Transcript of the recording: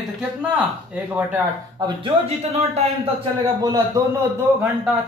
तो कितना 1/8। अब जो जितना टाइम तक चलेगा, बोला दोनों 2 घंटा।